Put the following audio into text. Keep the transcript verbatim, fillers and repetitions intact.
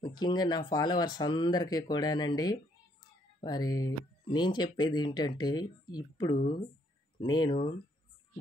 ముఖ్యంగా నా ఫాలోవర్స్ అందరికీ కూడానండి. మరి నేను చెప్పేది ఏంటంటే, ఇప్పుడు నేను.